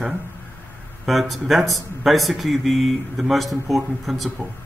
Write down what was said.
But that's basically the most important principle.